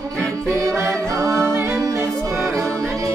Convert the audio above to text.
Can't feel at home in this world.